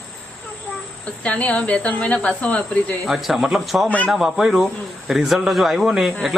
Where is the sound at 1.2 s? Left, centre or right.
Centre.